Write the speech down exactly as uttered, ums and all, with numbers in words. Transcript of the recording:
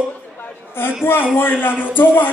Ẹ̀gbọ́n àwọn ìlànà tó wà.